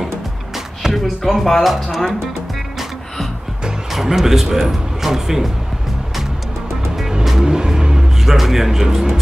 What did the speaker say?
She was gone by that time. I can't remember this bit. I'm trying to think. She's revving the engine.